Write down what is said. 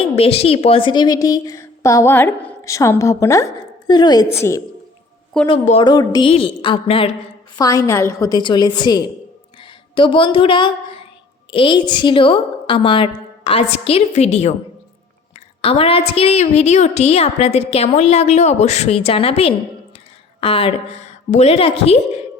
বেশি পজিটিভিটি পাওয়ার সম্ভাবনা রয়েছে। কোনো বড় ডিল আপনার ফাইনাল হতে চলেছে। তো বন্ধুরা, এই ছিল আমার আজকের ভিডিও। আমার আজকের এই ভিডিওটি আপনাদের কেমন লাগলো অবশ্যই জানাবেন। আর বলে রাখি,